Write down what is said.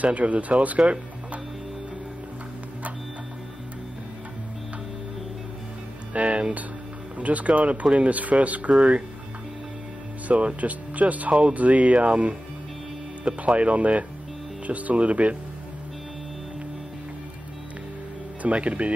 Center of the telescope. And I'm just going to put in this first screw so it just holds the plate on there just a little bit to make it a bit